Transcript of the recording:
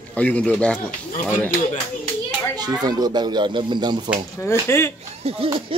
Oh, you can do it backwards. I'm gonna do it backwards. She finna do it backwards, y'all. Never been done before.